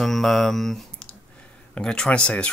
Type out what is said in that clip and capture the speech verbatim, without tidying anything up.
Um, um, I'm going to try and say this.